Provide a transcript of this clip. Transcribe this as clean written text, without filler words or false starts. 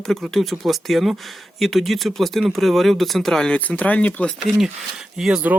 Прикрутив цю пластину і тоді цю пластину приварив до центральної. Центральній пластині є зроблено.